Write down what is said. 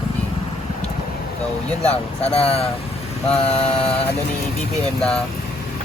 So, yun lang. Sana ano ni BBM na.